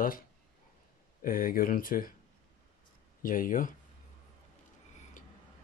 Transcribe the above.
Görüntü yayıyor.